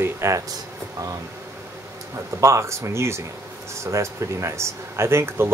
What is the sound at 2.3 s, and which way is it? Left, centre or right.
Speech, right.